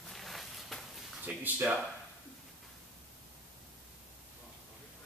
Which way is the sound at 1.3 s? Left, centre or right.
Right.